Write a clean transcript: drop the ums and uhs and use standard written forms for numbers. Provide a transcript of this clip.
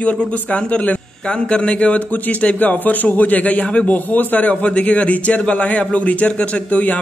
QR code को scan कर लेना। स्कैन करने के बाद कुछ इस टाइप का ऑफर शो हो जाएगा। यहाँ पे बहुत सारे ऑफर देखिएगा, रिचार्ज वाला है, आप लोग रिचार्ज कर सकते हो। यहाँ।